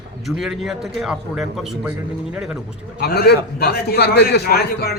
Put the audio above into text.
Junior engineer থেকে up to rank of superintending engineer এখানে উপস্থিত আছে। আপনাদের বাস্তুকারদের যে সংস্থা।